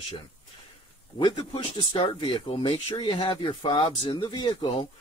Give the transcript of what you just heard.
With the push-to-start vehicle, make sure you have your fobs in the vehicle.